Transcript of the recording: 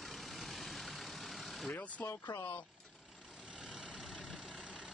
Real slow crawl.